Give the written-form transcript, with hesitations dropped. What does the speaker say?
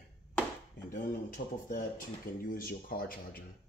And then on top of that, you can use your car charger.